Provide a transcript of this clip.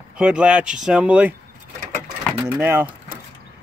Hood latch assembly. And then now